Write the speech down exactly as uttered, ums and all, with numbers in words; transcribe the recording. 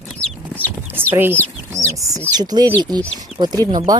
Спрей чутливі і потрібно.